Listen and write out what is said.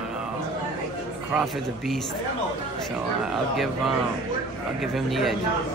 Crawford's a beast, so I'll give him the edge.